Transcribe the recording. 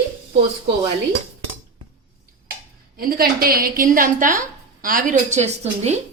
పోసుకోవాలి, ఎందుకంటే కిందంతా ఆవిరి వచ్చేస్తుంది.